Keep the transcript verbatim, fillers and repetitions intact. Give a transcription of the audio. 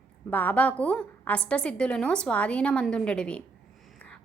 బాబాకు అష్టసిద్ధులును స్వాధీనమందుండెడివి.